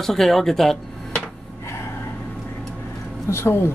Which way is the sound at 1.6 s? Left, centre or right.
Left.